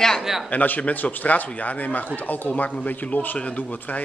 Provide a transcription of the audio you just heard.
Ja. En als je mensen op straat zegt, ja nee, maar goed, alcohol maakt me een beetje losser en doe wat vrij.